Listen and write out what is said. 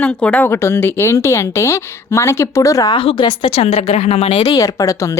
కూడా ఒకటి ఉంది. ఏంటి అంటే మనకిప్పుడు రాహుగ్రస్త చంద్రగ్రహణం అనేది ఏర్పడుతుంది.